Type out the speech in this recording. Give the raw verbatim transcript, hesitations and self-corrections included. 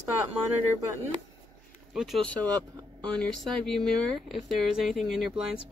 Spot monitor button, which will show up on your side view mirror if there is anything in your blind spot.